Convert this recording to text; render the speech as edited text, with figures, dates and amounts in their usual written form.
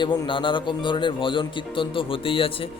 এবং নানা রকম ধরনের ভজন কীর্তন তো হতেই আছে।